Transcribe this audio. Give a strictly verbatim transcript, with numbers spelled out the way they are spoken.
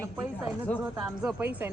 પૈસા નથી જોતા, આમ જો પૈસા.